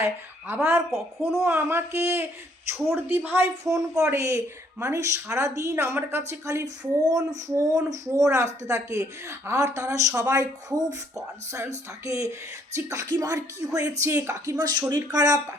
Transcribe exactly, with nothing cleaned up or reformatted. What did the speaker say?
আবার কখনো আমাকে ছর্দি ভাই ফোন করে। মানে সারাদিন আমার কাছে খালি phone phone phone আসতে থাকে। আর তারা সবাই খুব কনসার্নস থাকে যে কাকিমার কি হয়েছে, কাকিমার শরীর খারাপ।